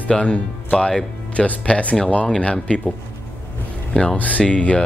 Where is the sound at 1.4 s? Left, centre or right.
Left.